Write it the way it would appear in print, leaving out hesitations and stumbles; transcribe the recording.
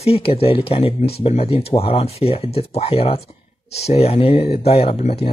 فيه كذلك يعني بالنسبة لمدينة وهران فيه عدة بحيرات يعني دايرة بالمدينة.